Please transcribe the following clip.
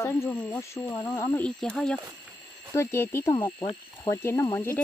Tân dùng mua su nó ít chế hơi tôi chế tí thôi một của chế nó muốn chế.